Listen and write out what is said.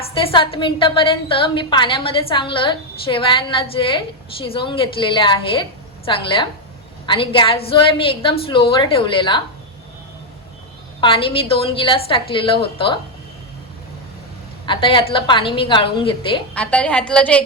5 ते 7 मिनिटापर्यंत मी पाण्यामध्ये चांगलं शेवयांना जे शिजवून घेतलेल्या आहेत चांगल्या. आणि गॅस जो आहे मी एकदम स्लोवर ठेवलेला. पाणी मी 2 गिलास टाकलेलं होतं. आता ह्यातलं पाणी मी गाळून घेते. आता ह्यातलं जे